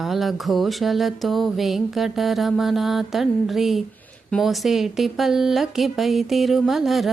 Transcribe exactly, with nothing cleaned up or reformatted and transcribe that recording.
ఘోషలతో వెంకటరమణ తండ్రి మోసేటి పల్లకిపై తిరుమల.